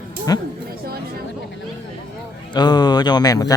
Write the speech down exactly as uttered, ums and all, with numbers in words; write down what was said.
หึ เออจังว่าแม่นบ่จ้า.